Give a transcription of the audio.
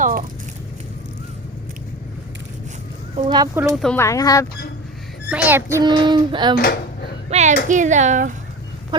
ต่อ ดูครับคุณลุงสมหวังครับ มาแอบกิน ผ